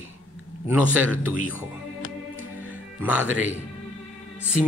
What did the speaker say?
No ser tu hijo. Madre, si